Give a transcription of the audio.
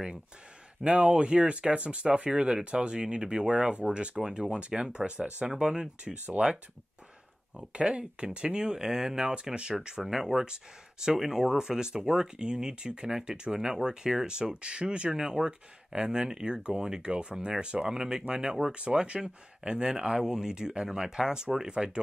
Now, here it's got some stuff here that it tells you you need to be aware of. We're just going to, once again, press that center button to select. Okay, continue, and now it's going to search for networks. So in order for this to work, you need to connect it to a network here. So choose your network, and then you're going to go from there. So I'm going to make my network selection, and then I will need to enter my password. If I don't